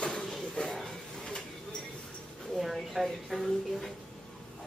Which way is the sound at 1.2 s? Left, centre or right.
Centre.